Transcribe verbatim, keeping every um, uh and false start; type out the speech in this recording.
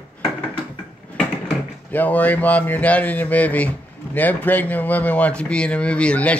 Don't worry, Mom, you're not in the movie. No pregnant woman wants to be in a movie unless